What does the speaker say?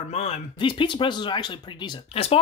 Mime. These pizza pretzels are actually pretty decent. As far